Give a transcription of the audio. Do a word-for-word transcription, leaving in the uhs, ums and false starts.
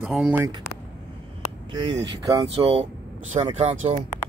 The HomeLink. Okay, there's your console, center console.